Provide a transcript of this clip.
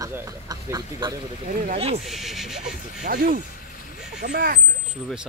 मजा आएगा। देख इतनी गाड़ियों को देख। अरे राजू, राजू, come back.